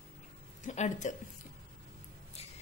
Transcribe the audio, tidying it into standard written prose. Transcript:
அடுத்து.